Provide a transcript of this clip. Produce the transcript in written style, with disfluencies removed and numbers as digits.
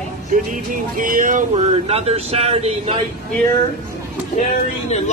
Good evening to you. We're another Saturday night here, caring and